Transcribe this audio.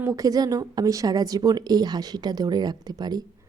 মুখে যেন আমি সারা জীবন এই হাসিটা ধরে রাখতে পারি।